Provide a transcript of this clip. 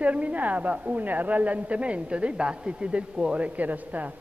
Determinava un rallentamento dei battiti del cuore che era stato.